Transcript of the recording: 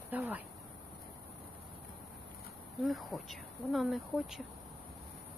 Давай. Не хоче. Вона не хоче.